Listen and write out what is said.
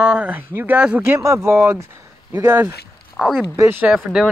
You guys will get my vlogs. You guys, I'll get bitched at for doing